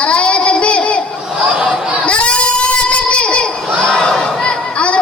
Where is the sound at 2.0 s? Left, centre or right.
Left.